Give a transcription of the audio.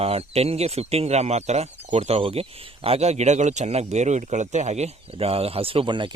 10ಗೆ 15 gram ಆ ಥರ ಕೊಡ್ತಾ ಹೋಗಿ. ಆಗ ಗಿಡಗಳು ಚೆನ್ನಾಗಿ ಬೇರು ಇಟ್ಕೊಳ್ಳುತ್ತೆ, ಹಾಗೆ ಹಸಿರು ಬಣ್ಣಕ್ಕೆ.